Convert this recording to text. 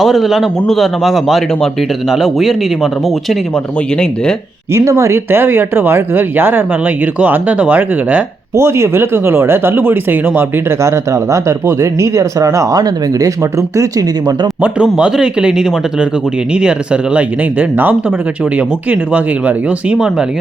தவறுதலான முன்னுதாரணமாக மாறிடும் அப்படின்றதுனால உயர் நீதிமன்றமும் உச்ச நீதிமன்றமும் இணைந்து இந்த மாதிரி தேவையற்ற வழக்குகள் யார் யார் மேலாம் இருக்கோ அந்தந்த வழக்குகளை போதிய விளக்கங்களோட தள்ளுபடி செய்யணும் அப்படின்ற காரணத்தினால தான் தற்போது நீதியரசரான ஆனந்த் வெங்கடேஷ் மற்றும் திருச்சி நீதிமன்றம் மற்றும் மதுரை கிளை நீதிமன்றத்தில் இருக்கக்கூடிய நீதியரசர்கள்லாம் இணைந்து நாம் தமிழர் கட்சியுடைய முக்கிய நிர்வாகிகள் மேலையும் சீமான் மேலையும்